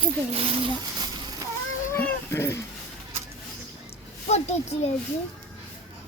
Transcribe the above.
പൊട്ടിച്ചില്ലേ?